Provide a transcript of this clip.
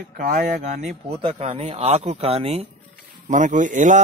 కాయ కానీ పూత కానీ ఆకు కానీ మనకు ఎలా.